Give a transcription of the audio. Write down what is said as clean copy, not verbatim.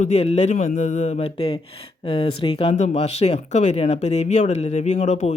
എല്ലാവരും വന്നത്, മറ്റേ ശ്രീകാന്തും വർഷയും ഒക്കെ വരികയാണ്. അപ്പോൾ രവി അവിടെ ഇല്ല, രവി അങ്ങോട്ട് പോയി.